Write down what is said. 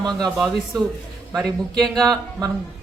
భావిస్తూ మరి ముఖ్యంగా మనం